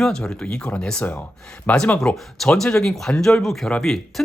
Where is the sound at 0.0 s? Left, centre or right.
Centre.